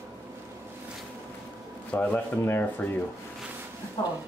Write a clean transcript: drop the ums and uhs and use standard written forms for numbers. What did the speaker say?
So I left them there for you. Oh.